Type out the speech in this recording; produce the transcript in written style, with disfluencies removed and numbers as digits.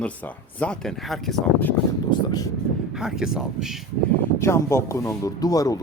Alınırsa zaten herkes almış bakın dostlar. Herkes almış. Cam balkon olur, duvar olur.